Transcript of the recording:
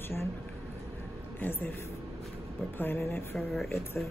As if we're planning it for her. It's a